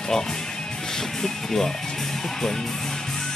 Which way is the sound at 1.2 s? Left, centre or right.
Centre.